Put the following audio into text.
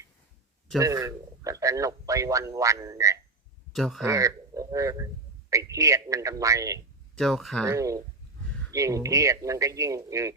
เจ้า เออก็สนุกไปวันๆเนี่ย เจ้าค่ะ เออไปเครียดมันทำไม เจ้าค่ะ เออยิ่งเครียดมันก็ยิ่ง